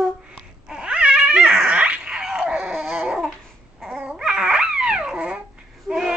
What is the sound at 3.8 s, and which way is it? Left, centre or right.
Baby cry, right.